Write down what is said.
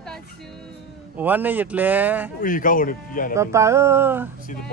ဝဲန့ၣ်ယကျဲ, ပၢ်ပၢ်ဧၢ.